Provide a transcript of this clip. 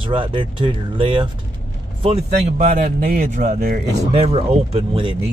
Right there to your left. Funny thing about that Ned's right there, it's never open when it needs.